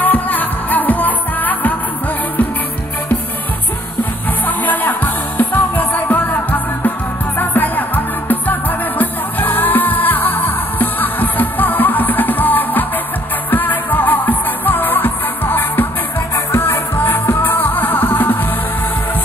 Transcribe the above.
ละแต่หัวตาคำเพิ่น ต้องเดียวแล้วต้องเดียวใส่บอลแล้ว ต้องไปแล้วต้องคอยเป็นคนแล้ว สันบอสันบอมาเป็นอายบอสันบอสันบอมาเป็นแฟนกับอายบอ